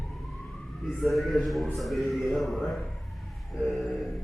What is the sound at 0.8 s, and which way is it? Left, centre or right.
A man's voice, centre.